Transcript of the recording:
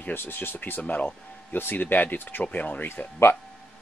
Here it's just a piece of metal. You'll see the Bad Dudes control panel underneath it. But